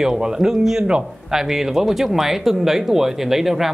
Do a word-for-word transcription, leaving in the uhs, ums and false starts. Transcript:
Điều gọi là đương nhiên rồi. Tại vì là với một chiếc máy từng đấy tuổi thì lấy đâu ra.